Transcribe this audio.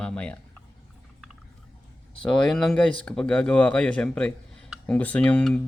Mamaya. So ayun lang guys, kapag gagawa kayo, syempre, kung gusto nyong